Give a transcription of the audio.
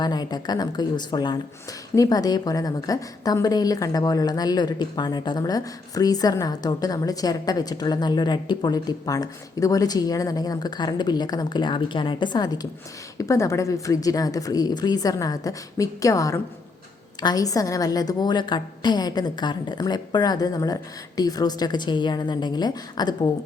പോകാനായിട്ടൊക്കെ നമുക്ക് യൂസ്ഫുള്ളാണ്. ഇനിയിപ്പോൾ അതേപോലെ നമുക്ക് തമ്പനയിൽ കണ്ട പോലുള്ള നല്ലൊരു ടിപ്പാണ് കേട്ടോ. നമ്മൾ ഫ്രീസറിനകത്തോട്ട് നമ്മൾ ചിരട്ട വെച്ചിട്ടുള്ള നല്ലൊരു അടിപൊളി ടിപ്പാണ്. ഇതുപോലെ ചെയ്യുകയാണെന്നുണ്ടെങ്കിൽ നമുക്ക് കറണ്ട് ബില്ലൊക്കെ നമുക്ക് ലാഭിക്കാനായിട്ട് സാധിക്കും. ഇപ്പോൾ നമ്മുടെ ഫ്രിഡ്ജിനകത്ത് ഫ്രീസറിനകത്ത് മിക്കവാറും ഐസ് അങ്ങനെ വല്ലതുപോലെ കട്ടയായിട്ട് നിൽക്കാറുണ്ട്. നമ്മളെപ്പോഴും അത് നമ്മൾ ഡീഫ്രോസ്റ്റൊക്കെ ചെയ്യുകയാണെന്നുണ്ടെങ്കിൽ അത് പോവും.